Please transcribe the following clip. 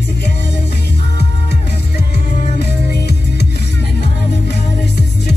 Together we are a family. My mother, brother, sister.